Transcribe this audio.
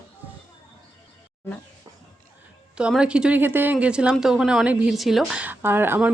তো আমরা খিচুড়ি খেতে গেছিলাম, তো ওখানে অনেক ভিড় ছিল। আর আমার